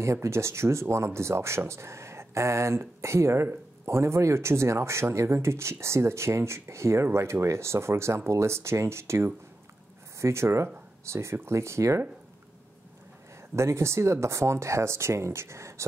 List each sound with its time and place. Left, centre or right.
0.0 s speech: right
13.6 s speech: right